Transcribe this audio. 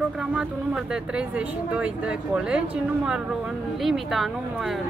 Programat un număr de 32 de colegi, în limita